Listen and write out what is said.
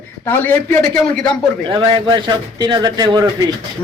তাহলে এই পেয়ারটা কেমন কি দাম পড়বে? এটা ভাই একবার সব 3000 টাকা বড় পিস।